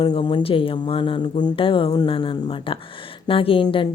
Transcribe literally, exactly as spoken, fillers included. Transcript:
గమ్మున చెయ్యమ్మా అని అనుకుంటా ఉన్నాను అనమాట. నాకేంటంటే.